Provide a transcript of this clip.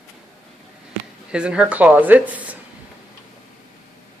His and her closets.